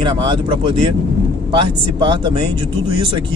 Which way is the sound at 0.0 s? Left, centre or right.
Right.